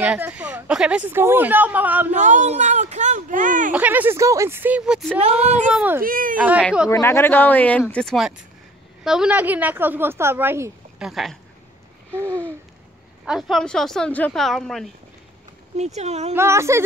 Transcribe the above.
Yes. Okay, let's just go in. No, Mama, no. No, Mama, come back. Okay, let's just go and see what's. No, Mama. Okay, we're not gonna go in just once. No, we're not getting that close. We're gonna stop right here. Okay. I promise y'all, something jump out, I'm running. Me too. Mama, I said.